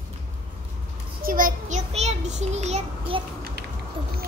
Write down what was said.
Coba yuk, yuk di sini lihat, lihat. Tuh.